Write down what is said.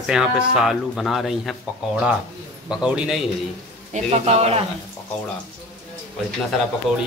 यहाँ पे सालू बना रही हैं पकौड़ा, पकौड़ी नहीं है ये पकौड़ा है, पकौड़ा। और इतना सारा पकौड़ी।